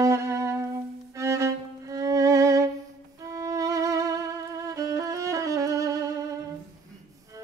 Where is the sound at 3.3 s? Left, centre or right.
Right.